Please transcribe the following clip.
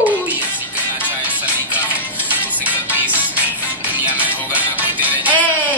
Hey.